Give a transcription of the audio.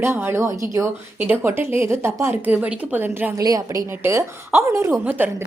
ஆளும் ஐயோ இந்த ஹோட்டல்ல ஏதோ தப்பா இருக்கு, வெடிக்க போதுன்றாங்களே அப்படின்னுட்டு அவனும் ரூமை திறந்து.